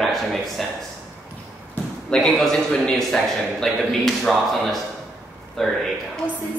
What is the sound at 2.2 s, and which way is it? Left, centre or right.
Speech, centre.